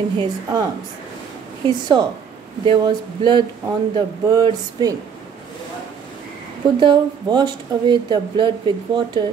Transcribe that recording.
In his arms. He saw there was blood on the bird's wing. Buddha washed away the blood with water.